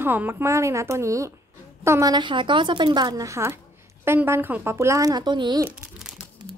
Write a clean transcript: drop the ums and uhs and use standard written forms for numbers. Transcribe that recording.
หอมมากๆเลยนะตัวนี้ ต่อมานะคะก็จะเป็น bun นะคะ เป็น bun ของ Popular นะตัวนี้